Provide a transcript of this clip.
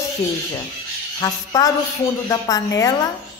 Seja, raspar o fundo da panela.